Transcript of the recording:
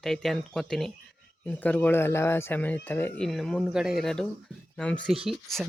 ಐತೆ ಅಂದ್ಕೋತೀನಿ. ಇನ್ನು ಕರುಗಳು ಎಲ್ಲ ಸೆಮೆ ಇರ್ತವೆ. ಇನ್ನು ಮುಂದ್ಗಡೆ ಇರೋದು ನಮ್ಮ ಸಿಹಿ.